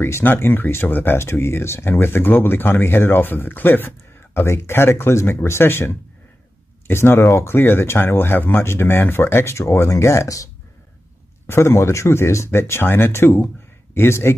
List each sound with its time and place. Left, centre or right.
0.0 s speech: left
11.4 s speech: left